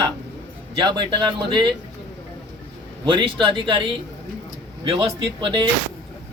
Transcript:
ज्या बैठकांमध्ये वरिष्ठ अधिकारी व्यवस्थितपणे.